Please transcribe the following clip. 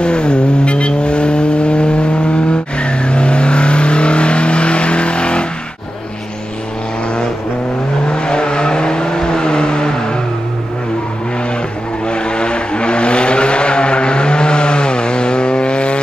(no speech)